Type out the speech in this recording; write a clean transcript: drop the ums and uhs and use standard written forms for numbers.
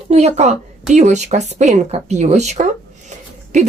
Ну, яка пілочка, спинка, пілочка. Під